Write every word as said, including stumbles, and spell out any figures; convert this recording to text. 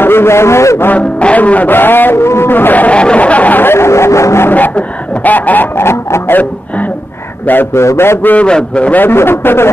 עד מתי? בצו, בצו, בצו, בצו.